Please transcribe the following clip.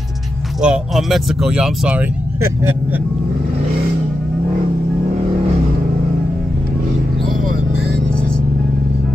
Well, on Mexico, y'all. I'm sorry. Lord, man, it's just.